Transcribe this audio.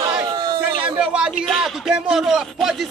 Cê não é meu aliado, demorou, pode.